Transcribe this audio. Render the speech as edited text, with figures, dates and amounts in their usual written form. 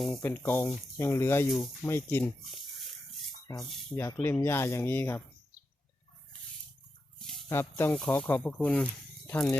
เป็นกองยังเหลืออยู่ไม่กิน ครับอยากเล่มหญ้าอย่างนี้ครับ ครับต้องขอขอบพระคุณท่าน